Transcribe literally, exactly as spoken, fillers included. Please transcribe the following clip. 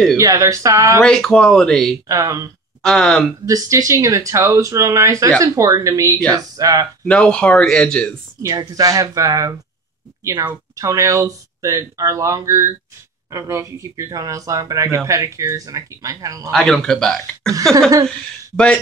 Yeah, they're soft. Great quality. Um, Um, the stitching in the toes real nice. That's Yeah. important to me because, uh, no hard edges. Yeah, because I have, uh, you know, toenails that are longer. I don't know if you keep your toenails long, but I get No. pedicures and I keep mine kind of long. I get them cut back. But.